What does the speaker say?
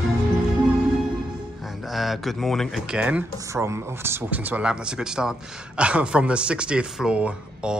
And good morning again from, oh, just walked into a lamp, that's a good start, from the 60th floor